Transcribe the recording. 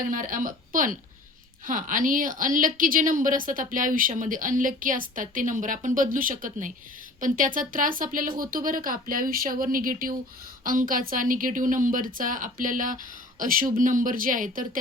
लागणार. पण हां, आणि अनलक्की जे नंबर असतात आपल्या आयुष्यामध्ये, अनलक्की असतात ते नंबर आपण बदलू शकत नाही, पण त्याचा त्रास आपल्याला होतो बरं का. आपल्या आयुष्यावर निगेटिव्ह अंकाचा, निगेटिव्ह नंबरचा, आपल्याला अशुभ नंबर जे आहे तर.